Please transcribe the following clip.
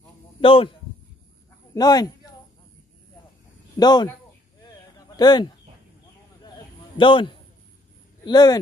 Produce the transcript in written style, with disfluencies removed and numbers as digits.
Down. 9. Down. 10. Down. 11.